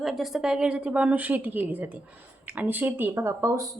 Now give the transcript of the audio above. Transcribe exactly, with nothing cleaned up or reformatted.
जास्त काय केली जाते बाळांनो? शेती केली जाते. आणि शेती बघा, पाऊस.